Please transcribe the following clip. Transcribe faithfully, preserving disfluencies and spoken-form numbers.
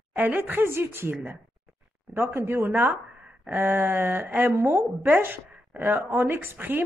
Elle est très utile. Donc نديرو هنا un mot باش on exprime.